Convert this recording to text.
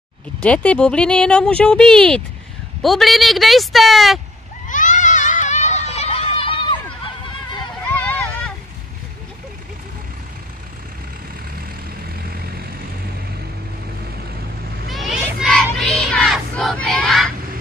Kde ty bubliny jenom můžou být? Bubliny, kde jste? My jsme Prima skupina.